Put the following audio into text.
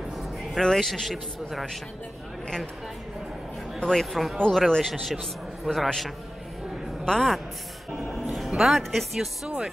relationships with Russia and away from all relationships with Russia. But as you saw